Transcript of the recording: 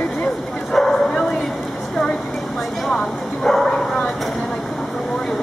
Because I was really discouraging my dog to do a great run, and then I couldn't reward her.